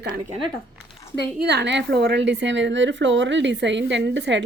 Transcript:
കാണിക്കാം കേട്ടോ. ഇതാണ് ഫ്ലോറൽ ഡിസൈൻ വരുന്നത്. ഒരു ഫ്ലോറൽ ഡിസൈൻ രണ്ട് സൈഡിൽ.